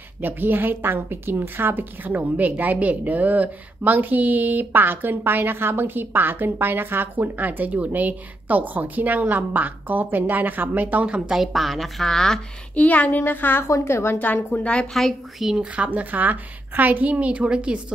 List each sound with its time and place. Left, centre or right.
0.2 s a woman's voice: right
11.1 s speech: centre
11.4 s speech: centre
12.7 s speech: left
13.7 s a woman's voice: left
14.2 s speech: left
14.6 s a woman's voice: left
15.5 s a woman's voice: right